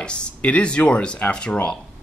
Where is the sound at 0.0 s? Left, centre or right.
Centre.